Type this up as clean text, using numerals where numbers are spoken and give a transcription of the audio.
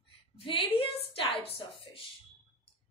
Various types of fish.